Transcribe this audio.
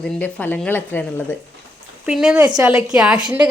അതിന്റെ ഫലങ്ങൾ എത്രയാണെന്നുള്ളത്. പിന്നെയെന്ന് വെച്ചാൽ ക്യാഷിന്റെ.